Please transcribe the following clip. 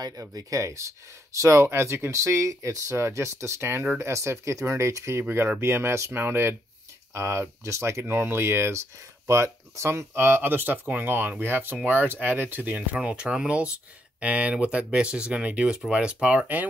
Of the case. So as you can see, it's just the standard SFK 300 HP. We got our BMS mounted just like it normally is, but some other stuff going on. We have some wires added to the internal terminals, and what that basically is going to do is provide us power, and